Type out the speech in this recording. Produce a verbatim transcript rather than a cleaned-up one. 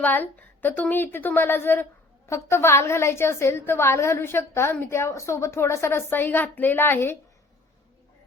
वाल. तर तुम्ही इथे तुम्हाला जर फक्त वाल घालायचे असेल तर वाल घालू शकता. मी त्यासोबत थोडासा रस्साही घातलेला आहे.